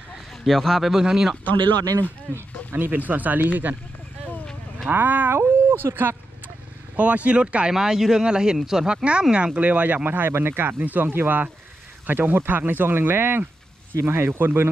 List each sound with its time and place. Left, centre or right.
0.5 s speech: centre
2.7 s speech: right
4.8 s speech: right
5.9 s vehicle: right
7.0 s speech: right
7.7 s speech: centre
9.6 s speech: right